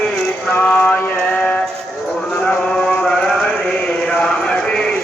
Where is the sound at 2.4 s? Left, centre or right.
Centre.